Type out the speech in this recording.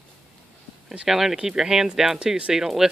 You just got to learn to keep your hands down too so you don't lift.